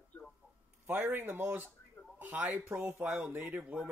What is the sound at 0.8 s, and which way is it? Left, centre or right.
Speech, right.